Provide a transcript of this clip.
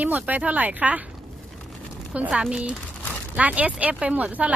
นี่หมดไปเท่าไหร่คะ คุณสามี ร้าน SF ไปหมดเท่าไหร่?